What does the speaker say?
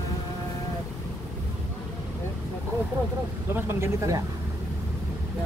Terus. Lepas Bang Jani. Ya.